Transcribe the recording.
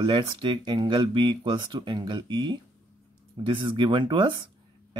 Let's take angle B equals to angle E. This is given to us.